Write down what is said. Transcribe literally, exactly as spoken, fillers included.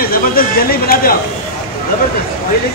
जबरदस्त जल्दी बनाते हो, जबरदस्त। पहले।